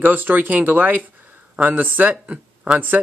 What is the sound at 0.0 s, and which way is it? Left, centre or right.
Speech, right.